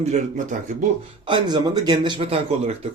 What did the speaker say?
Bir arıtma tankı. Bu aynı zamanda genleşme tankı olarak da